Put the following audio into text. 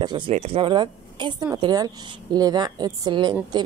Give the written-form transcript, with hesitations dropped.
Las letras. La verdad, este material le da excelente.